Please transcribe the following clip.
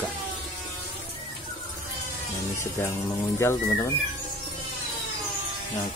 Nah, ini sedang mengunjal teman-teman. Nah,